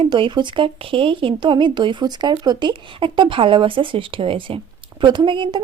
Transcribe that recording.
দই ফুচকা খেয়েই কিন্তু আমি দই ফুচকার প্রতি একটা ভালোবাসা সৃষ্টি হয়েছে। প্রথমে কিন্তু।